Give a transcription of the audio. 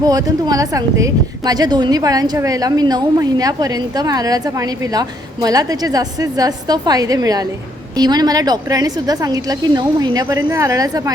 अनुभवातून तुम्हाला सांगते, माझ्या दोन्ही बाळांच्या वेळेला मी 9 महिन्यापर्यंत नारळाचं पाणी पिला, मला त्याचे जास्तीत जास्त फायदे मिळाले. इवन मला डॉक्टरांनी सुद्धा सांगितलं की 9 महिन्यापर्यंत नारळाचं पाणी.